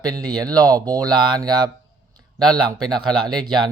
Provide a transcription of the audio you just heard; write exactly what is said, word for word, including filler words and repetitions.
เป็นเหรียญหล่อโบราณครับ ด้านหลังเป็นอักขระเลขยันต์